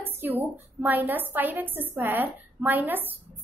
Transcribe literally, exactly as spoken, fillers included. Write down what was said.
X cube minus five x square minus.